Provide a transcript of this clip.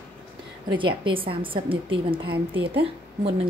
រយៈពេល30នាទីបន្ថែមទៀតណាមុននឹង។